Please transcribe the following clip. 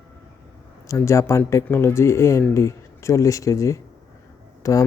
Japan technology AND 40 KG. তো।